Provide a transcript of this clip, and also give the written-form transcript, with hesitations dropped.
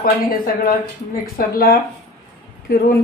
आपण हे सगळं मिक्सरला फिरून.